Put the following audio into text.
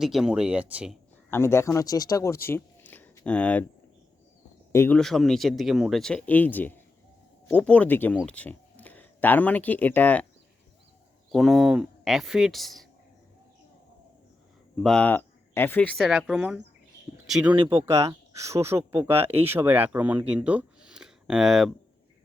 দিকে মুড়ে যাচ্ছে। আমি দেখানোর চেষ্টা করছি, এগুলো সব নিচের দিকে মুড়েছে, এই যে ওপর দিকে মুড়ছে। তার মানে কি এটা কোনো অ্যাফিডস বা অ্যাফিডসের আক্রমণ, চিরুনি পোকা, শোষক পোকা, এইসবের আক্রমণ কিন্তু।